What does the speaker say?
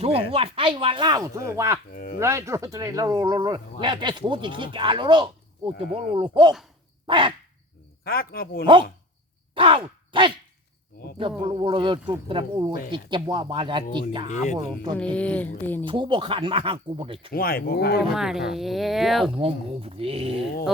สูว่าไทยว่าลาว สูว่า เลย แล้วแต่สูจะคิดจะอ่านโลโล โอ้ จะบอกโลโล 68 คักเนาะปู่ เนาะ 697 จะบ่รู้เลย จุดตระบูโลจิตจะบ่บาดาจิตจะบ่รู้ นี่ นี่ สูบ่ขันมาหากูบ่ได้ ห่วย บ่ บ่มาแล้ว กูเอาหัวหมูพุ่นเด้